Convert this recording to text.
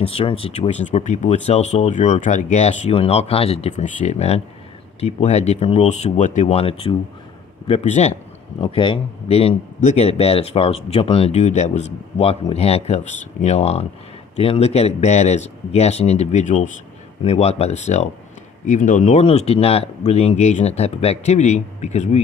In certain situations where people would self-soldier or try to gas you and all kinds of different shit, man. People had different rules to what they wanted to represent, okay? They didn't look at it bad as far as jumping on a dude that was walking with handcuffs, you know, on. They didn't look at it bad as gassing individuals when they walked by the cell. Even though Northerners did not really engage in that type of activity because we